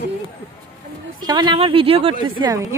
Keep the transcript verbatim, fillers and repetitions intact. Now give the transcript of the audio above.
সবাই আমার ভিডিও করতেছি আমি।